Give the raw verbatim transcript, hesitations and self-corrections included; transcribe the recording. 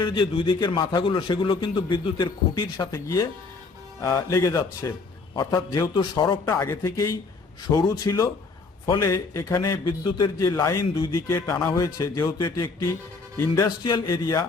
যে দুই দিকের মাথাগুলো সেগুলো কিন্তু বিদ্যুতের খুঁটির সাথে গিয়ে লেগে যাচ্ছে। অর্থাৎ যেহেতু সড়কটা আগে থেকেই সরু ছিল, ফলে এখানে বিদ্যুতের যে লাইন দুই দিকে টানা হয়েছে, যেহেতু এটি একটি ইন্ডাস্ট্রিয়াল এরিয়া।